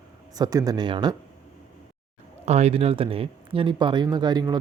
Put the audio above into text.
സത്യം തന്നെയാണ്. ആയതിനാൽ തന്നെ ഞാൻ ഈ പറയുന്ന കാര്യങ്ങളൊക്കെ.